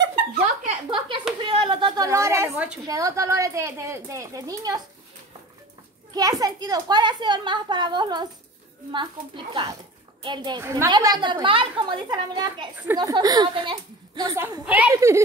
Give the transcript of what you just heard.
Vos que has sufrido de los dos dolores, de dos dolores de niños, ¿qué has sentido? ¿Cuál ha sido el más para vos los más complicado? El de tenerlo normal, como dice la Milena, que si no sos, no tenés, no sos mujer.